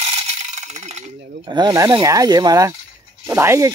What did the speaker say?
À, nãy nó ngã vậy mà nó đẩy cái.